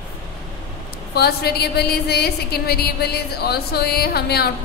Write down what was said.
First variable is a, second variable is also a. हमें output.